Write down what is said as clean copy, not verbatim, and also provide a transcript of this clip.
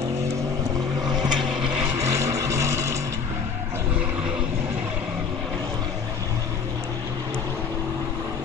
(no speech)